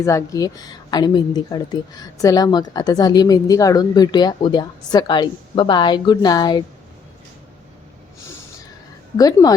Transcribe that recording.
जागी आहे आणि मेहंदी काढते. चला मग, आता झाली मेहंदी काढून, भेटूया उद्या सकाळी. Bye, good night, good morning.